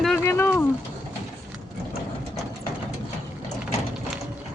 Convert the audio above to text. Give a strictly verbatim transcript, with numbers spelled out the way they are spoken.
কেন?